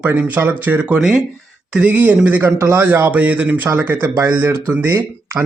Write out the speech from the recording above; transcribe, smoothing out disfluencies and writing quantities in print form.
నిమిషాలకు చేరుకొని తిరిగి 8 గంటల 55 నిమిషాలకైతే బయలుదేరుతుంది.